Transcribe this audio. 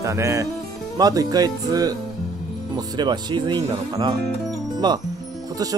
たね。まあ、あと1ヶ月もすればシーズンインなのかな。まあ、今年